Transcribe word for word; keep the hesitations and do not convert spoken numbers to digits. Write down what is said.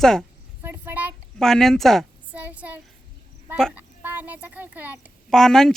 चा. फडफडाट. पाण्यांचा. सळसळ. पाण्याचा खळखळाट. पानांची.